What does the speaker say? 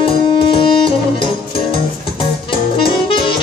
(no speech)